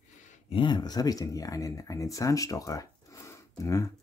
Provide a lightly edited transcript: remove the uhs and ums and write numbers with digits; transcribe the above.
Ja, was habe ich denn hier? Einen Zahnstocher. Ja.